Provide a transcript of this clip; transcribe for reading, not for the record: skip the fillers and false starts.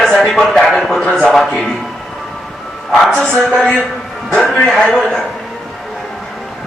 साठी पण कागदपत्र जमा केली. आमचं सहकार्य दरवेळी हाय बरं का.